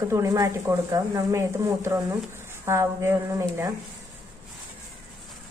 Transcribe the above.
തുണി മാറ്റി കൊടുക്കാം. നമ്മൾ മേത്ത് മൂത്രമൊന്നും ആവുകയൊന്നുമില്ല.